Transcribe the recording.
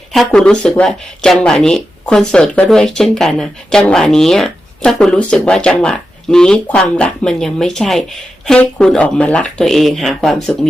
ถ้าคุณรู้สึกว่าจังหวะนี้คนโสดก็ด้วยเช่นกันนะจังหวะนี้ถ้าคุณรู้สึกว่าจังหวะนี้ความรักมันยังไม่ใช่ ให้คุณออกมารักตัวเองหาความสุข